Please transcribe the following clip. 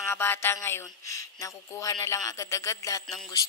Mga bata ngayon, nakukuha na lang agad-agad lahat ng gusto.